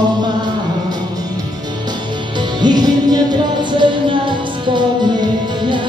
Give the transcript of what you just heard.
Mam i chwil nie tracę na wspomnienia.